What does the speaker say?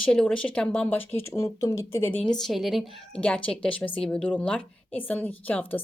Şeyle uğraşırken bambaşka hiç unuttum gitti dediğiniz şeylerin gerçekleşmesi gibi durumlar. Nisan'ın ilk 2 haftası.